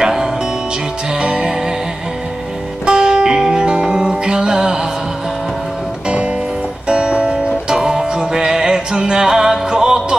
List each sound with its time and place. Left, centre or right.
0.0 s music: centre
2.8 s music: right
6.0 s music: right
6.9 s music: right